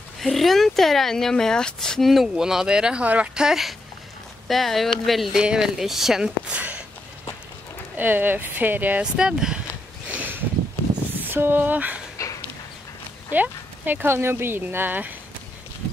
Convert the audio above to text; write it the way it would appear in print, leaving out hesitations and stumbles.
Rundt. Jeg regner jo med at noen av dere har vært her. Det er jo et veldig, veldig kjent feriested. Så ja, jeg kan jo begynne.